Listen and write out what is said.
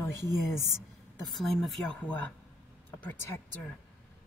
He is the flame of Yahuwah, a protector.